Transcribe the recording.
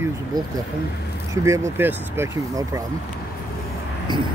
Usable, definitely. Should be able to pass inspection with no problem.